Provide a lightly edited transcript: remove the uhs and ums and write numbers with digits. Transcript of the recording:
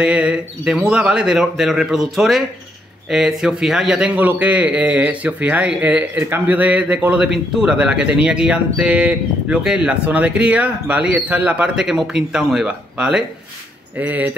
De muda, ¿vale? De los reproductores. Si os fijáis, ya tengo lo que, si os fijáis, el cambio de color de pintura de la que tenía aquí antes, lo que es la zona de cría, ¿vale? Y esta es la parte que hemos pintado nueva, ¿vale?